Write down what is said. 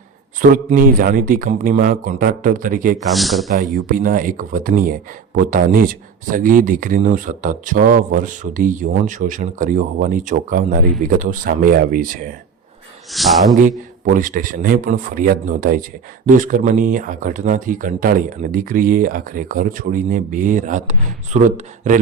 સુરતની જાણીતી કંપનીમાં કોન્ટ્રાક્ટર તરીકે કામ કરતા યુપીના એક વતનીએ પોતાની જ સગી દીકરીનું સતત 6 વર્ષ સુધી યૌન શોષણ કર્યું હોવાની ચોંકાવનારી વિગતો સામે આવી છે. આ અંગે પોલીસ સ્ટેશને પણ ફરિયાદ નોંધાઈ છે. દુષ્કર્મની આ ઘટનાથી કંટાળી અને દીકરીએ આખરે ઘર છોડીને 2 રાત સુરત રેલવે